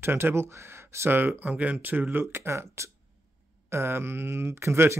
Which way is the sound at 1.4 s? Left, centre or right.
Right.